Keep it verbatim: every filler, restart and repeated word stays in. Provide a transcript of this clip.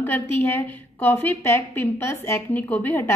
करती है। Coffee pack pimples acne को भी हटा।